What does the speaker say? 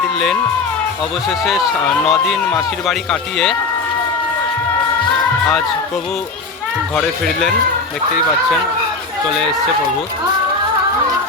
Lane. অবশেষে 9 দিন মাসির বাড়ি কাটিয়ে আজ প্রভু ঘরে ফিরলেন। দেখতেই পাচ্ছেন চলে এসছে প্রভু।